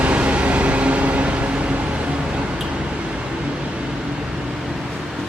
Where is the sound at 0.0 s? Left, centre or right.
Right.